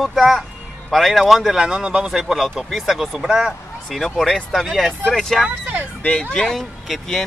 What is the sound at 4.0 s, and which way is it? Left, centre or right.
Speech, centre.